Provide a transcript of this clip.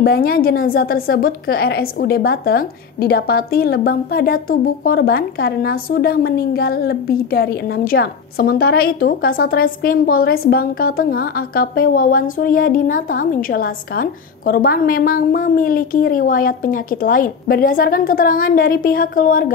Tibanya jenazah tersebut ke RSUD Bateng, didapati lebam pada tubuh korban karena sudah meninggal lebih dari 6 jam. Sementara itu, Kasat Reskrim Polres Bangka Tengah AKP Wawan Suryadinata menjelaskan, korban memang memiliki riwayat penyakit lain. Berdasarkan keterangan dari pihak keluarga,